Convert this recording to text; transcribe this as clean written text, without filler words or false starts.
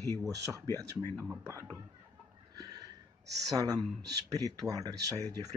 Wa sahbihi ajmain, amma ba'du. Salam spiritual dari saya, Jeffrey.